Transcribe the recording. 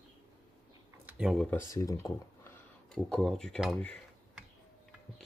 Et on va passer donc au corps du carbu.